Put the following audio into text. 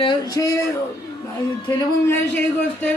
Şey, telefon her şeyi gösterir.